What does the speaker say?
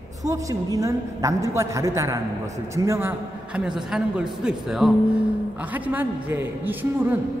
수없이 우리는 남들과 다르다라는 것을 증명하면서 사는 걸 수도 있어요. 하지만 이제 이 식물은